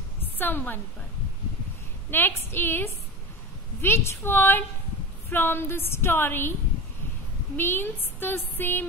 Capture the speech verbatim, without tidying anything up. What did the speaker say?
Someone पर। Next is, which word from the story means the same?